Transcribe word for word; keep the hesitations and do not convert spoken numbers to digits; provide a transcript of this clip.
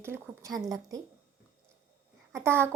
खूप छान लागते. आता हा.